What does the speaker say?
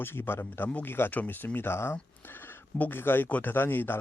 보시기 바랍니다. 무기가 좀 있습니다. 무기가 있고 대단히.